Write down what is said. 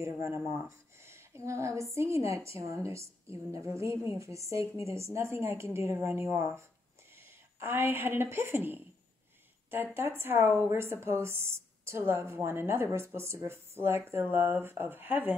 To run him off. And while I was singing that to him, you will never leave me or forsake me, there's nothing I can do to run you off, I had an epiphany that that's how we're supposed to love one another. We're supposed to reflect the love of heaven.